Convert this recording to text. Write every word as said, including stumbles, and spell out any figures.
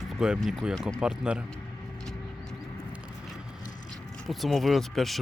W gołębniku jako partner. Podsumowując pierwszy